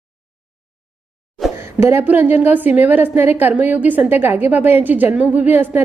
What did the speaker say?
दर्यापूर अंजनगाव सीमेवर असणारे कर्मयोगी संत गाडगेबाबा यांची जन्मभूमी असणारे.